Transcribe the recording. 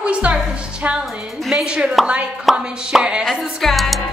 We start this challenge, make sure to like, comment, share, and subscribe.